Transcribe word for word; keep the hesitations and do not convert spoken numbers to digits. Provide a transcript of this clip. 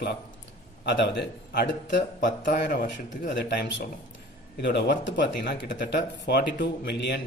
Clock. அதாவது அடுத்த பத்தாயிரம் வருஷத்துக்கு அது டைம் சொல்லும். இதோட ஒர்த்து பார்த்தீங்கன்னா கிட்டத்தட்ட forty two million.